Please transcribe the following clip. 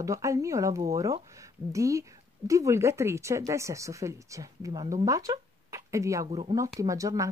Al mio lavoro di divulgatrice del sesso felice. Vi mando un bacio e vi auguro un'ottima giornata.